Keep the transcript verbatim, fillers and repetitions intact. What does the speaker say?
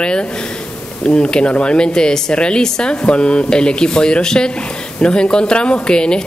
Red que normalmente se realiza con el equipo Hidrojet, nos encontramos que en este